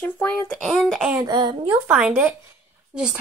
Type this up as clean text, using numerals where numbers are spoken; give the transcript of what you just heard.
Point at the end, and you'll find it. Just